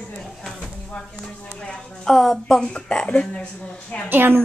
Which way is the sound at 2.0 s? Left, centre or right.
Centre.